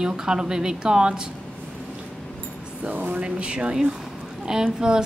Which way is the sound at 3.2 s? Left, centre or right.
Right.